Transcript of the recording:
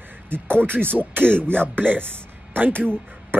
The country is okay. We are blessed. Thank you.